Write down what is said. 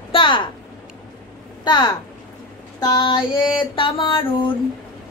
তা তা তায়ে তামারুন।